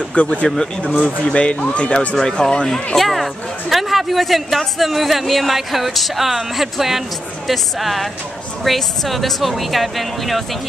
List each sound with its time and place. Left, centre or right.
0.1 s speech: left
0.6 s speech: centre
1.2 s speech: left
3.0 s speech: centre